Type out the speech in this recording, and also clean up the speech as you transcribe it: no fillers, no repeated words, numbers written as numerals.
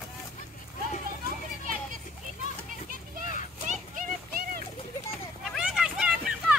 Don't open it yet. Just keep on. Get the edge. Quick, get him, get him.